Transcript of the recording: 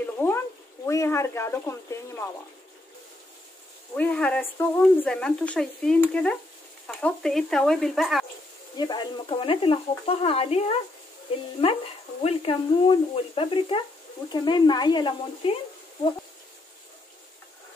الهون، وهرجع لكم تاني مع بعض. وهرستهم زي ما أنتم شايفين كده. هحط إيه التوابل بقى؟ يبقى المكونات اللي هحطها عليها الملح والكمون والبابريكا، وكمان معايا ليمونتين.